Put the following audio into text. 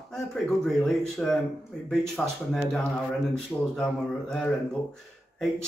Pretty good really. It beats fast when they're down our end and slows down when we're at their end, but 8